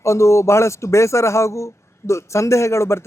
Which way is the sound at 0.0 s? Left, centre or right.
Left.